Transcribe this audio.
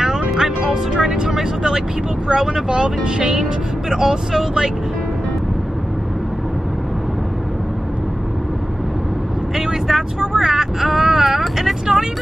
I'm also trying to tell myself that like people grow and evolve and change, but also like, anyways, that's where we're at. And it's not even